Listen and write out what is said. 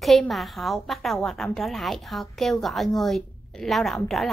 Khi mà họ bắt đầu hoạt động trở lại, họ kêu gọi người lao động trở lại.